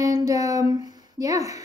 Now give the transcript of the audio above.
And yeah.